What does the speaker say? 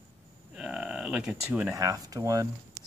like a 2.5 to 1.